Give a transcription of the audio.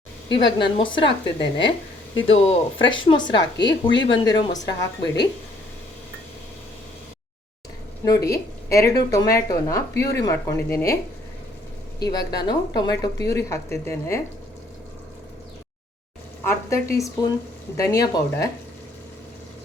ಇವಾಗ ನಾನು ಮೊಸರು ಹಾಕ್ತಿದ್ದೇನೆ. ಇದು ಫ್ರೆಶ್ ಮೊಸರು ಹಾಕಿ, ಹುಳಿ ಬಂದಿರೋ ಮೊಸರು ಹಾಕಬೇಡಿ. ನೋಡಿ, 2 ಟೊಮ್ಯಾಟೊನ ಪ್ಯೂರಿ ಮಾಡ್ಕೊಂಡಿದ್ದೀನಿ. ಇವಾಗ ನಾನು ಟೊಮೆಟೊ ಪ್ಯೂರಿ ಹಾಕ್ತಿದ್ದೇನೆ. ಅರ್ಧ ಟೀ ಸ್ಪೂನ್ ಧನಿಯಾ ಪೌಡರ್.